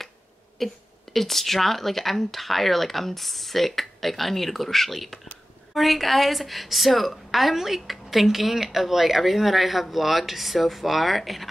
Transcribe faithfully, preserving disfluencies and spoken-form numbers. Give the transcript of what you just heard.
It it's drowned, like I'm tired, like I'm sick, like I need to go to sleep. Morning guys. So I'm like thinking of like everything that I have vlogged so far, and